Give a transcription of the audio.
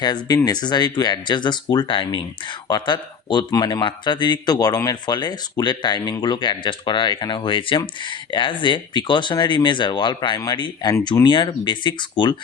Has been necessary to adjust the school timing. অর্থাৎ মানে মাত্রাতিরিক্ত গরমের ফলে স্কুলের টাইমিংগুলোকে অ্যাডজাস্ট করা এখানে হয়েছে। As a precautionary measure, all primary and junior basic school.